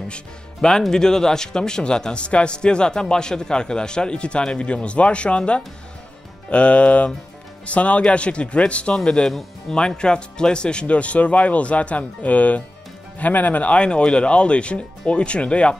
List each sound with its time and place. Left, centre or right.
0.1 s speech: centre